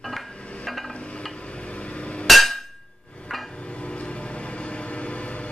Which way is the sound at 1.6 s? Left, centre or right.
Left.